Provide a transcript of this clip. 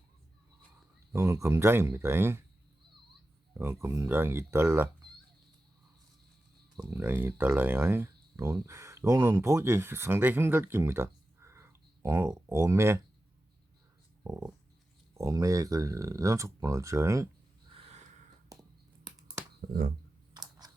이거는 금장입니다. 금장 2달러. 금장 2달러요. 요거는 보기 상당히 힘들 겁니다. 오매 그 연속번호죠.